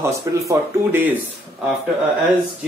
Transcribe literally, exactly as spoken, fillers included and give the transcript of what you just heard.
Hospital for two days after uh, as.